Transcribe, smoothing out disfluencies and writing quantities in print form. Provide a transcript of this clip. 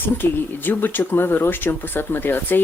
Дзюбочок ми вирощуємо посадматеріал. Це